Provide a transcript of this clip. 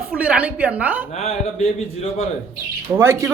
Fully running pair না? না, এটা বেবি জিরো পারে। ও ভাই, কি?